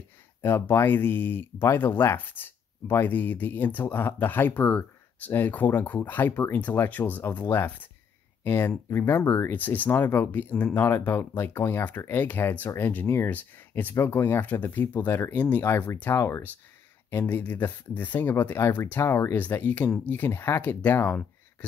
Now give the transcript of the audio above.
By the left, by the hyper, quote unquote, hyper intellectuals of the left. And remember, it's not about like going after eggheads or engineers. It's about going after the people that are in the ivory towers. And the thing about the ivory tower is that you can hack it down, because